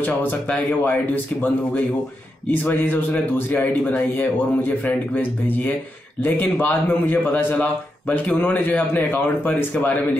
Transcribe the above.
हो सकता है कि वो आईडी उसकी बंद हो गई हो, इस वजह से उसने दूसरी आईडी बनाई है और मुझे फ्रेंड रिक्वेस्ट भेजी है। लेकिन बाद में मुझे पता चला, बल्कि उन्होंने जो है अपने अकाउंट पर इसके बारे में।